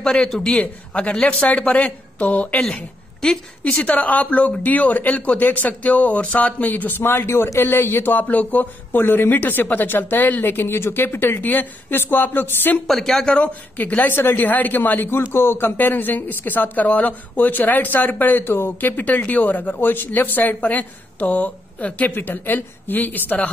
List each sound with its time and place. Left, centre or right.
0.0 s a man's voice: centre
0.6 s speech: centre
2.6 s speech: centre; by 12.8 s left
12.8 s speech: centre
13.3 s speech: left